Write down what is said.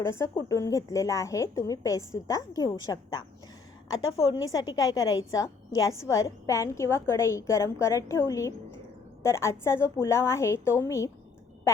थोडंसं कुटून घेतलेलं आहे, तुम्ही पेस्टसुद्धा घेऊ शकता. आता फोडणीसाठी काय करायचं, गॅसवर पॅन किंवा कढई गरम करत ठेवली. तर आजचा जो पुलाव आहे तो मी